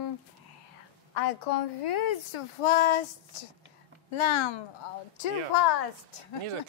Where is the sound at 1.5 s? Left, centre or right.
Left.